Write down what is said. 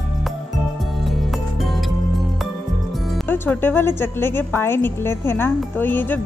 तो छोटे वाले चकले के पाए निकले थे ना, तो ये जो